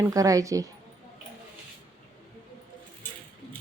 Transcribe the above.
करायचे.